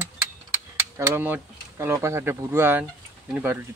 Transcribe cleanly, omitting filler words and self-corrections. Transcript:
Kalau pas ada buruan, ini baru.